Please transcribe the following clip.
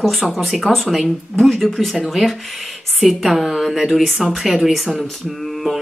Courses en conséquence, on a une bouche de plus à nourrir. C'est un adolescent, préadolescent, donc qui mange.